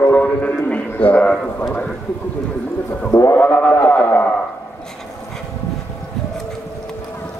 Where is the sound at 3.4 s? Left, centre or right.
Left.